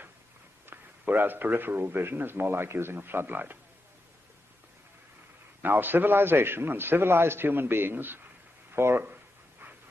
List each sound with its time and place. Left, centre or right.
0.7 s speech: right
5.6 s speech: right
8.7 s a sound: right